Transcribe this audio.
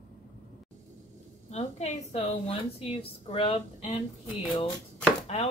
Okay, so once you've scrubbed and peeled, I